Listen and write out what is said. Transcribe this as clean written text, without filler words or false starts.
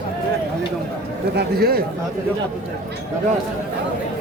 দাঁতিছে।